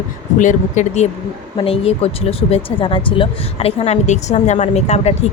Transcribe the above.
ফুলের বুকেট দিয়ে মানে ইয়ে করছিলো, শুভেচ্ছা জানাচ্ছিলো। আর এখানে আমি দেখছিলাম যে আমার মেকআপটা ঠিক।